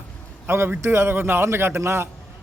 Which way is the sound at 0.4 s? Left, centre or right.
Right.